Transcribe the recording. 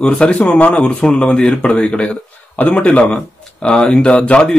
ஒரு சரிசமமான ஒரு சூழ்நிலை வந்து ஏற்படவே கிடையாது. அது மட்டும் இல்லாம இந்த ஜாதி